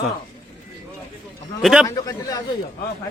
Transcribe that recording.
তেতিয়া।